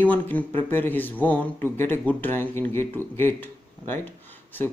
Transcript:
Anyone can prepare his own to get a good rank in GATE, right? So.